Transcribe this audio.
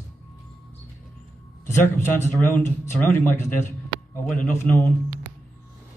The circumstances surrounding Michael's death are well enough known.